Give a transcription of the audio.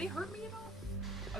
They hurt me at all?